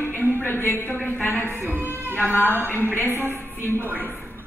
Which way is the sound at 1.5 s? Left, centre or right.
Right.